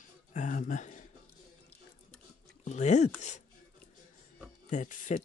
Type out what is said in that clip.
lids that fit